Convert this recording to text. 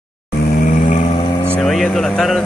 Se va yendo la tarde.